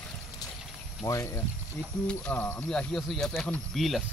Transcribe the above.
মই এইটো আমি আহি আছোঁ, ইয়াতে এখন বিল আছে।